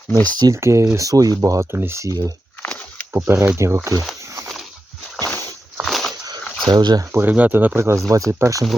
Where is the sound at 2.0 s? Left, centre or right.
Right.